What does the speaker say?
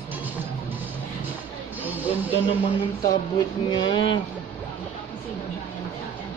Ang ganda naman ng tablet niya.